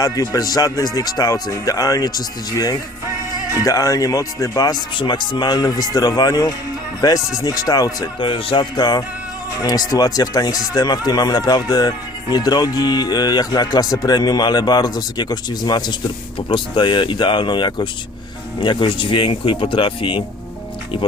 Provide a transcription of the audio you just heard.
Radiu bez żadnych zniekształceń. Idealnie czysty dźwięk, idealnie mocny bas przy maksymalnym wysterowaniu, bez zniekształceń. To jest rzadka sytuacja w tanich systemach. Tutaj mamy naprawdę niedrogi, jak na klasę premium, ale bardzo wysokiej jakości wzmacniacz, który po prostu daje idealną jakość dźwięku i potrafi.